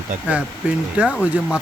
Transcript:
হ্যাঁ, পেনটা ওই যে।